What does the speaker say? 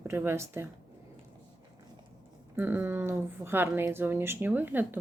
Привести в гарний зовнішній вигляд.